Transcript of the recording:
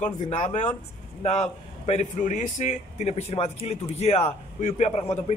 Δυνάμεων να περιφρουρήσει την επιχειρηματική λειτουργία η οποία πραγματοποιείται.